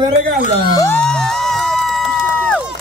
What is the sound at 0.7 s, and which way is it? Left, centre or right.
Crowd, centre.